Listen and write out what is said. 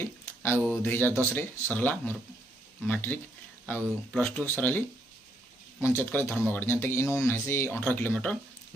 ଆଉ 2010ରେ ସରଲା ମୋର୍ ମାଟ୍ରିକ୍। ଆଉ +2 ସରାଲି ପଞ୍ଚାୟତ କଲେଜ ଧର୍ମଗଡ଼, ଯେନ୍ଟାକି ଇନୁ ହେସି 18 କିଲୋମିଟର।